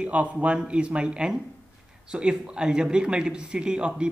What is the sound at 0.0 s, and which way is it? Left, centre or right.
Speech, right.